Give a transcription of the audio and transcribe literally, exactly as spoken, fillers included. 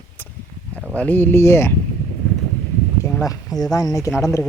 வேறு வழி இல்லையே, ஓகேங்களா? இதுதான் இன்றைக்கி நடந்திருக்கு.